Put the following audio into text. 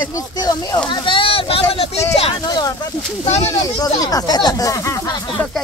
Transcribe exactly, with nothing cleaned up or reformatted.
Es vestido mío. A ver, vámonos, bicha. Vámonos, bicha.